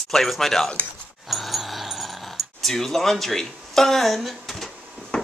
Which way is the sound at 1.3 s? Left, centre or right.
Centre.